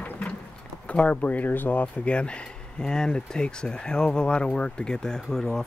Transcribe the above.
Carburetor's off again, and it takes a hell of a lot of work to get that hood off.